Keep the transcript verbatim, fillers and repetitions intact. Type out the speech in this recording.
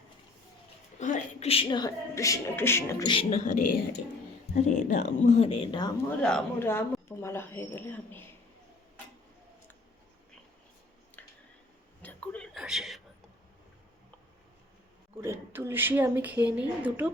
হরে কৃষ্ণ হরে কৃষ্ণ কৃষ্ণ কৃষ্ণ হরে হরে, হরে রাম হরে রাম রাম রাম। মালা হয়ে গেলে আমি ঠাকুরের আশীর্বাদ, ঠাকুরের তুলসী আমি খেয়ে নিই দুটো।